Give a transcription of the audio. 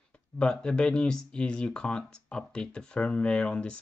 But the bad news is you can't update the firmware on this.